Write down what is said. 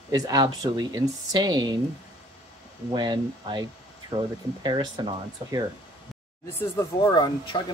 is absolutely insane when I throw the comparison on. So here, this is the Voron chugging